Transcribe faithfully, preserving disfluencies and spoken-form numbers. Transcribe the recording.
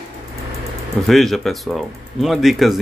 Veja, pessoal, uma dicasinha.